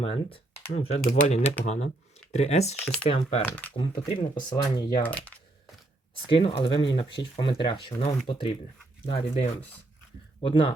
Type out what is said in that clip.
Ну, вже доволі непогано. 3S 6 амперна. Кому потрібно, посилання я скину, але ви мені напишіть в коментарях, що воно вам потрібне. Далі дивимось. Одна.